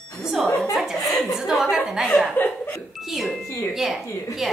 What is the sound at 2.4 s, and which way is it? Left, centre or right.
Laughter, left.